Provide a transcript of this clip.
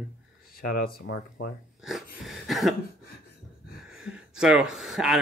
Shout out to Markiplier. So, I